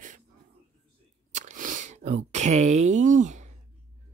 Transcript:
Okay.